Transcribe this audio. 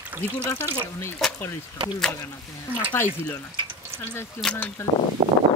ঝিকুর গাছ আর অনেক ফুল বাগান আছে, মাথায় ছিল না। তাহলে আজকে।